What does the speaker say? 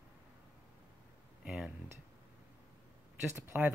And just apply